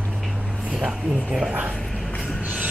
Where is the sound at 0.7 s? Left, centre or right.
Centre.